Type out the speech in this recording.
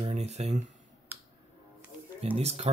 Or anything. Man, these cards.